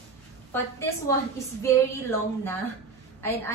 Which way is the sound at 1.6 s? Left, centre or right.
Centre.